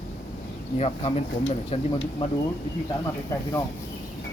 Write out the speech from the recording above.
นี่ครับทำเป็นผมแบบนี้ฉันที่มาดูวิธีการมาไกลๆพี่น้อง